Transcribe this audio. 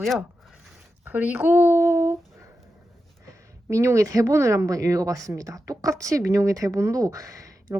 그리고 민용이 대본을 한번 읽어봤습니다. 똑같이 민용이 대본도.